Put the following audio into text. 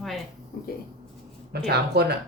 ไว้ โอเค มันสามคนอ่ะ